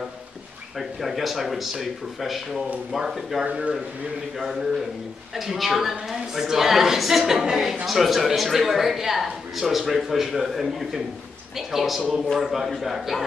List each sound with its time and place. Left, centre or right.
0.7 s a woman's voice: centre
5.3 s a woman's voice: centre